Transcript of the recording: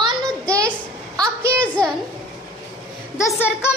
On this occasion, the